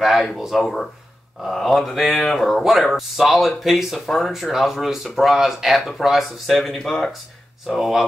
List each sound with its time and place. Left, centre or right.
0.4 s speech: centre